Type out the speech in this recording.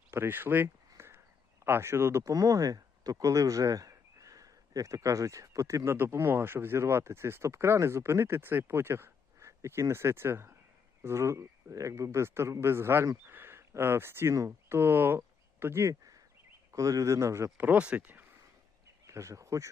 Прийшли. А щодо допомоги, то коли вже, як то кажуть, потрібна допомога, щоб зірвати цей стоп-кран і зупинити цей потяг, який несеться якби без гальм в стіну, то тоді, коли людина вже просить, каже, хочу.